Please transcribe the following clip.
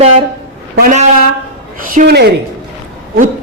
Panhala, Shivneri.